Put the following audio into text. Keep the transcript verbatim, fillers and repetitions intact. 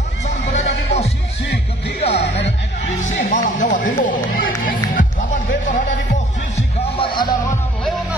Berada di posisi ketiga dari X P C Malang, Jawa Timur. delapan B berada di posisi keempat, ada Ronald Leonard.